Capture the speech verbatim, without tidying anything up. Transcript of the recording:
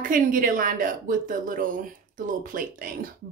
I couldn't get it lined up with the little, the little plate thing.